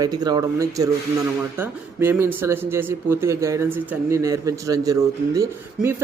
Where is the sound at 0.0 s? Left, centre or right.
Centre.